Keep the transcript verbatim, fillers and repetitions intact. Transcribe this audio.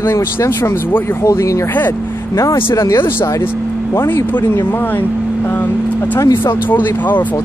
Language stems from is what you're holding in your head. Now I said on the other side is, why don't you put in your mind um, a time you felt totally powerful?